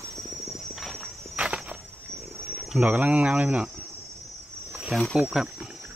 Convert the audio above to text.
ดอกกำลังงามเลยพี่น้อง แข็งฟุกครับ